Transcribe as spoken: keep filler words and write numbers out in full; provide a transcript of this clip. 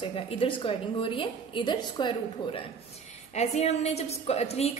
जाएगा। इधर स्क्वायरिंग हो रही है, इधर स्क्वायर रूट हो रहा है। ऐसे ही हमने जब थ्री।